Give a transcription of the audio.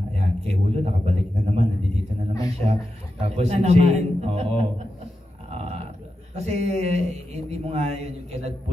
Ayan, kay Julio, nakabalik na naman, nandito na naman siya. Tapos si Na naman. Jane, oo. Kasi hindi mo nga yun, you cannot put